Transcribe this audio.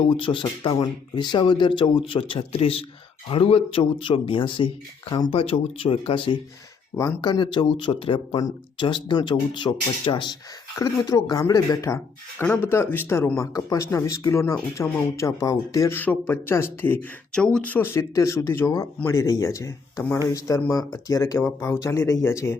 1457, Visavadar 1436, Halvad 1482, Khambha 1481, Wankaner 1453, Jasdan 1450. ખેડૂત મિત્રો, ગામડે બેઠા ઘણા બધા વિસ્તારોમાં કપાસના 20 કિલોના ઊંચામાં ઊંચા ભાવ 1350થી 1470 સુધી જોવા મળી રહ્યા છે. તમારા વિસ્તારમાં અત્યારે કેવા ભાવ ચાલી રહ્યા છે?